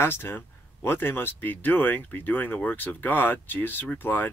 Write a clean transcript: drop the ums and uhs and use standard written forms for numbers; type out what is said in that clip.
Asked him what they must be doing the works of God, Jesus replied,